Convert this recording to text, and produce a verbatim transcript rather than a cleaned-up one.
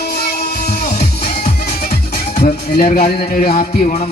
അപ്പം എല്ലാവർക്കും ആദ്യം തന്നെ ഒരു ഹാപ്പി ഓണം.